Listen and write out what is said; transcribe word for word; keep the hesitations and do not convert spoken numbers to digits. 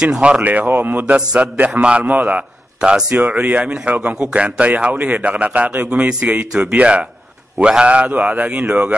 Hor leh oo muddo saddex maalmood ah, taasi oo curyaamin xooggan ku keentay howlihii dhaqdhaqaaqee gumaysiga Itoobiya. Waxaa aad u adag in la ogaa.